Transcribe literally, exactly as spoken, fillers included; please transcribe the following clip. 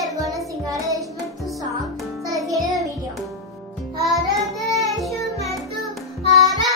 We're gonna sing Hara Desh Mein Tu song. So let's get into the video. Hara Desh Mein Tu, Hara.